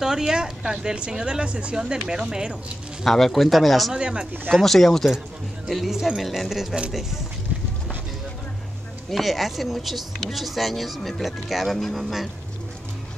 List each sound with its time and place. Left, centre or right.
0.0 s speech: centre
3.0 s speech: centre
3.9 s speech: centre
4.5 s speech: centre
9.1 s speech: centre